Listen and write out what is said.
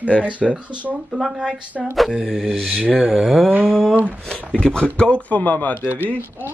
Hij is gelukkig gezond, belangrijkste. Zo. Ik heb gekookt voor mama, Debbie.